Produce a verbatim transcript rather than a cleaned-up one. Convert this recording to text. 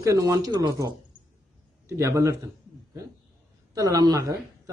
Ken wan ci lo to ti dia balertan. Okay. Tala ram naka.